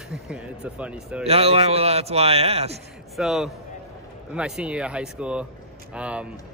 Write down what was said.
It's a funny story. Yeah, well, that's why I asked. So, my senior year of high school,